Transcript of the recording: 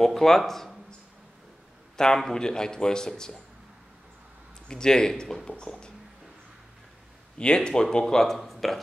Poklad, tam bude aj tvoje srdce. Kde je tvoj poklad? Je tvoj poklad v